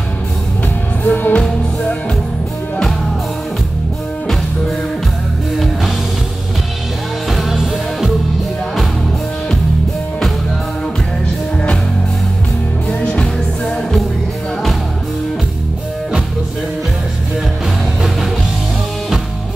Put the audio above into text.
S tebou se pozbírám, nestojím pevně, krásná se probíráš a po ránu běžně, něžně se umýváš, tak prosím věř mě.